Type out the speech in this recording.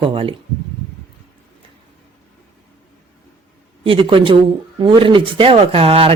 ఇది కొంచెం ఊరినిచ్చితే ఒక అర